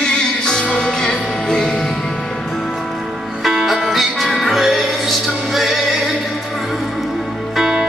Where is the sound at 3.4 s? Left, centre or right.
Centre.